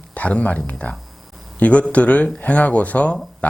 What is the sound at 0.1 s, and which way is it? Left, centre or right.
A man's voice, left.